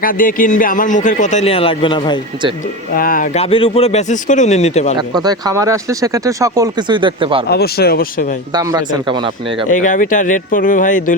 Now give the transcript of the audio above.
টাকা দিয়ে কিনবে, আমার মুখের কথাই নেওয়া লাগবে না ভাই। গাভীর উপরে বেসিস করে উনি নিতে পারবে। এক কথায় খামারে আসলে সেক্ষেত্রে সকল কিছুই দেখতে পারবে। অবশ্যই অবশ্যই ভাই। দাম রাখছেন কেমন আপনি এই গাভীটার? এই গাভীটার রেট পড়বে ভাই 2।